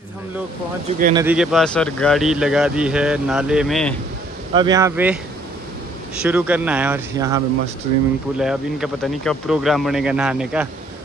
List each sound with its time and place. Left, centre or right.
0.8 s speech: right
1.1 s speech: centre
4.6 s speech: centre
6.2 s speech: centre
8.4 s speech: centre